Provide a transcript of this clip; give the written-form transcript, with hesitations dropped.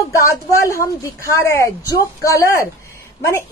गादवाल हम दिखा रहे हैं, जो कलर माने।